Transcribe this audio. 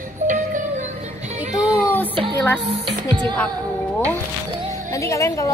Itu sekilas nge-gym aku. Nanti kalian kalau